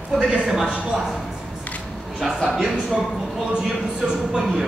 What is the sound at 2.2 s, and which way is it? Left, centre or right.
Speech, centre.